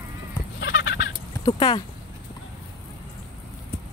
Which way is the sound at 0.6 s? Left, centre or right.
Left.